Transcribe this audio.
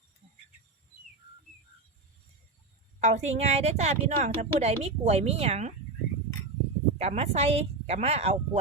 เอาสิง่ายได้อจ้าพี่น้องถ้าผู้ใดมีกล้วยมีหยัง ก็มาใส่ก็มาเอากล้วย